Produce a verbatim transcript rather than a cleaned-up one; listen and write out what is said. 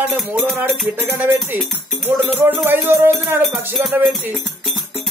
అంటే మూడో నాడు పిట్టగండ పెట్టి, మూడు రెండు ఐదో రోజు నాడు పక్షి గండ పెట్టి.